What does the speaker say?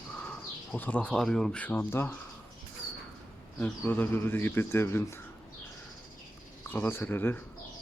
Fotoğrafı arıyorum şu anda. Evet, burada görüldüğü gibi devrin gazeteleri.